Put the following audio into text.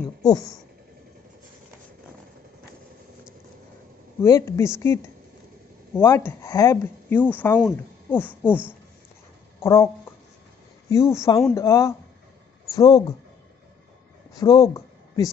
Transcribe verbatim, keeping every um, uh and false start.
Oof. Wet Biscuit, what have you found? Oof, oof. Croak, you found a frog. Frog.